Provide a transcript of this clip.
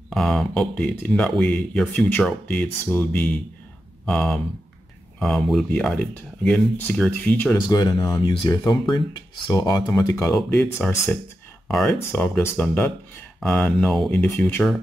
update. In that way, your future updates will be added. Again, security feature, let's go ahead and use your thumbprint. So automatical updates are set. All right, so I've just done that. And now in the future,